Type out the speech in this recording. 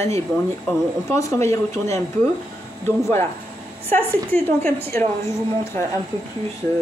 Années. Bon, on pense qu'on va y retourner un peu. Donc voilà. Ça, c'était donc un petit... Alors, je vous montre un peu plus.